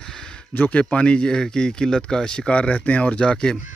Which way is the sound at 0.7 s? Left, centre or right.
Left.